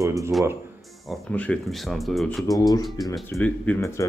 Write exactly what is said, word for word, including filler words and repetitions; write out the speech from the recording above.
Soyuducular altmış yetmiş santı ölçüdə olur. bir metrlik, bir metrəlik.